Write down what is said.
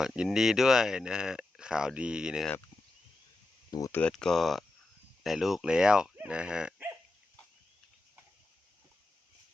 ยินดีด้วยนะฮะข่าวดีนะครับ หนูเติร์ดก็ได้ลูกแล้วนะฮะ